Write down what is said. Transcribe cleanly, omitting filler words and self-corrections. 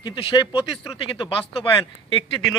কিন্তু সেই প্রতিশ্রুতি কিন্তু বাস্তবায়ন একটি দিনও।